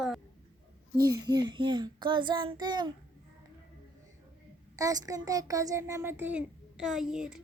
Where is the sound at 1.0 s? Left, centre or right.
Centre.